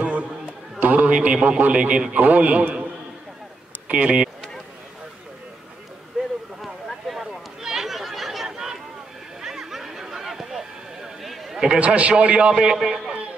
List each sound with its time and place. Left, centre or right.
0.7 s a man's voice: right
3.9 s a man's voice: right
6.6 s a sound: centre
11.8 s a man's voice: right; by 13.1 s centre